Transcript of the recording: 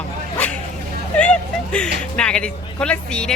หน้ากันสิคนละสีเนี่ย